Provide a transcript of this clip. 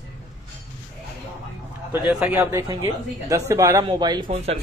तो जैसा कि आप देखेंगे 10 से 12 mobile phone.